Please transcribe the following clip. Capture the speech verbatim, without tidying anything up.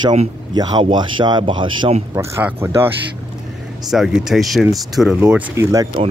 Yahweh Shai Bahasham Rachakwadash. Salutations to the Lord's elect on.